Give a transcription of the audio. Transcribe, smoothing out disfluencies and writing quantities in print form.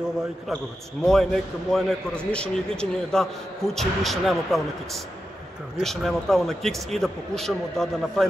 Kragujevac. Moje neko razmišljanje i viđenje je da kući više nemamo pravo na kiks. Više nemamo pravo na kiks i da pokušamo da napravimo.